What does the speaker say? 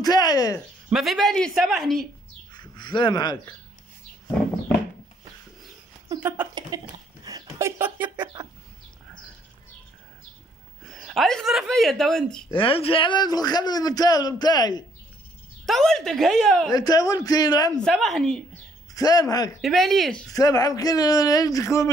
بتاعي. ما في بالي، سامحني. سامحك. علاش تضرب فيا تو انت؟ انت علاش تخلي الطاولة بتاعي؟ طاولتك هي. طاولتي نعم. سامحني. سامحك. في باليش. سامحك كل عندكم.